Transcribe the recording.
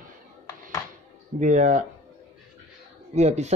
វាពិសេស។